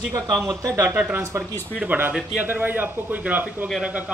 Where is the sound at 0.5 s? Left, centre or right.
Right.